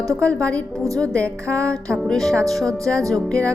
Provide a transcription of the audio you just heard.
গতকাল বাড়ির পুজো দেখা, ঠাকুরের সাজসজ্জা, যজ্ঞের।